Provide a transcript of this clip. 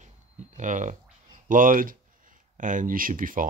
load, and you should be fine.